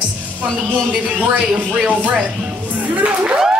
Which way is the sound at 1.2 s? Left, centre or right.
Right.